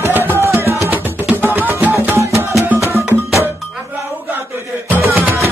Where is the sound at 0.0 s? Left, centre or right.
Right.